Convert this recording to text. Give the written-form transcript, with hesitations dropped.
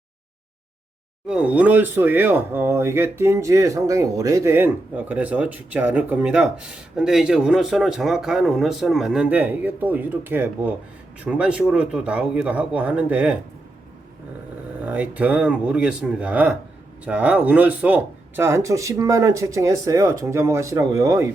이건 운월소예요. 이게 띈 지 상당히 오래된, 그래서 죽지 않을 겁니다. 근데 이제 운월소는 정확한 운월소는 맞는데 이게 또 이렇게 뭐 중반식으로 또 나오기도 하고 하는데, 하여튼 모르겠습니다. 자, 운월소. 자, 한쪽 10만원 책정했어요. 종자목 하시라고요.